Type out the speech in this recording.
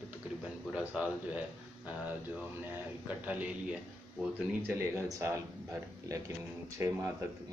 तकरीबन पूरा साल जो है जो हमने इकट्ठा ले लिया है वो तो नहीं चलेगा साल भर, लेकिन 6 माह तक।